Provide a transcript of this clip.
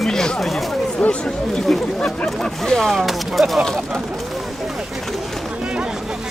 Виагру, пожалуйста.